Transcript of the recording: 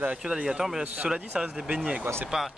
La queue d'alligator, mais cela dit, ça reste des beignets, quoi. C'est pas.